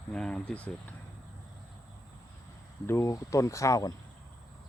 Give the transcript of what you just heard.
งามที่สุด ดูต้นข้าวก่อน